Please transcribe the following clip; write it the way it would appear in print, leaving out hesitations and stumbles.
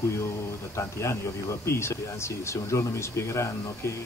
Io da tanti anni io vivo a Pisa, anzi se un giorno mi spiegheranno che